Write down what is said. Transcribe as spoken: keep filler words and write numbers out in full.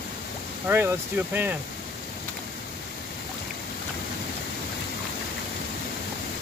All right, let's do a pan.